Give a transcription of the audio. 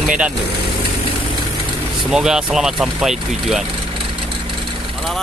Medan tuh. Semoga selamat sampai tujuan.